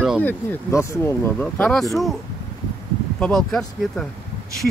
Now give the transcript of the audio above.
Нет, нет, нет. Дословно, да? Къарасу по-балкарски это